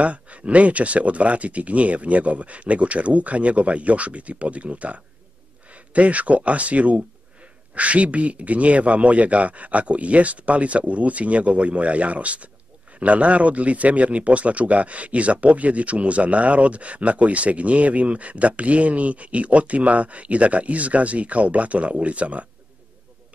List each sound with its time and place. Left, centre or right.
0.0 s speech: right